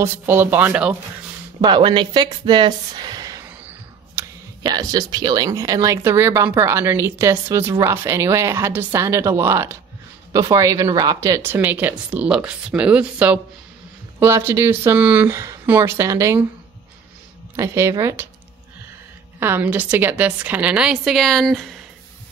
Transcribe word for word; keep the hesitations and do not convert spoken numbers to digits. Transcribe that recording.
Full of Bondo. But when they fixed this, yeah, it's just peeling. And like the rear bumper underneath this was rough anyway. I had to sand it a lot before I even wrapped it to make it look smooth. So we'll have to do some more sanding, my favorite, um, just to get this kind of nice again.